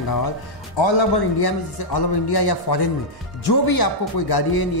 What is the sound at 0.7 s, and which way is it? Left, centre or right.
A man's voice, left.